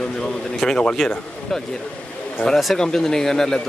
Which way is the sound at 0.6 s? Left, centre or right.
Centre.